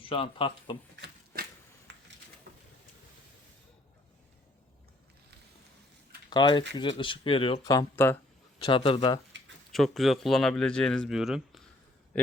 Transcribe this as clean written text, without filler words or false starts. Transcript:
Şu an taktım. Gayet güzel ışık veriyor. Kampta, çadırda çok güzel kullanabileceğiniz bir ürün.